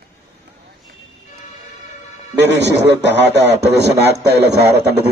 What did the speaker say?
ನಿರೀಕ್ಷಿಸಿದಂತಹ ಆಟ ಪ್ರದರ್ಶನ ಆಗ್ತಾ ಇಲ್ಲ ಸಹಾರ ತಂಡದಿಂದ.